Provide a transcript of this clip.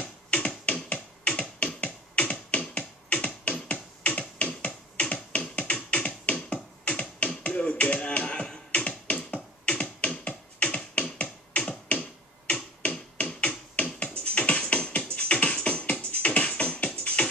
Lugar.